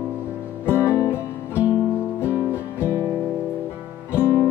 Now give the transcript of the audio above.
(no speech)